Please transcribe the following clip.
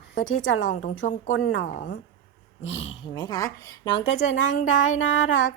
เพื่อที่จะลองตรงช่วงก้นน้อง นี่เห็นไหมคะ น้องก็จะนั่งได้น่ารัก